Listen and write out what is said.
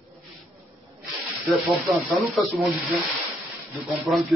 C'est important. Ça nous fait souvent du bien de comprendre que